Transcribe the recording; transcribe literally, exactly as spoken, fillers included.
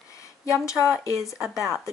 Yumcha is about the